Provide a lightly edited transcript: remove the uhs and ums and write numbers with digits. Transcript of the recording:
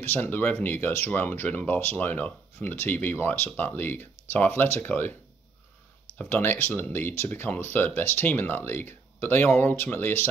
Of the revenue goes to Real Madrid and Barcelona from the TV rights of that league. So Atletico have done excellently to become the third best team in that league, but they are ultimately a